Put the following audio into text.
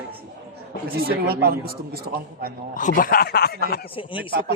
Kasi si Ruel parang gustong-gusto kang ano. Kasi iniisip ko.